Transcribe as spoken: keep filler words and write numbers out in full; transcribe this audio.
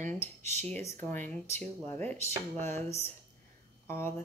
And she is going to love it. She loves all the